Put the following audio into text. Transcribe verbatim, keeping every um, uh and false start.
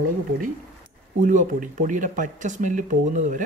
മുളക് പൊടി, ഉലുവ പൊടി. പൊടിയുടെ പച്ച സ്മെല്ല് പോകുന്നത് വരെ.